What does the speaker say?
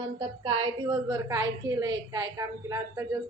म्हणतात काय दिवसभर काय केलंय, काय काम केलं. आता जस्ट.